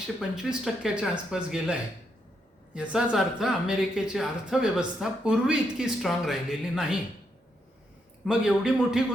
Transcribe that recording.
125 टक्क्याच्या आसपास गेला आहे. याचाच अर्थ अमेरिकेची अर्थव्यवस्था पूर्वी इतकी स्ट्रॉंग राहिलेली नाही. मग एवढी मोठी